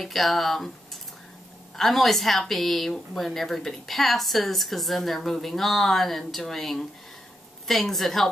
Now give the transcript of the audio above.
I'm always happy when everybody passes, because then they're moving on and doing things that help.